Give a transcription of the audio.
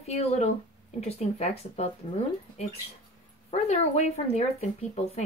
A few little interesting facts about the moon. It's further away from the Earth than people think.